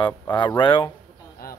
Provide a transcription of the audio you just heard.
Rail.